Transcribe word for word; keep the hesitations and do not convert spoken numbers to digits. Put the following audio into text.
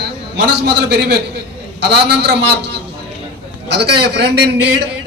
ಮನಸ್ಸು ಮೊದಲು ಬೆರಿಬೇಕು, ಅದಾದ ನಂತರ ಮಾತು. ಅದಕ್ಕೆ A friend in need.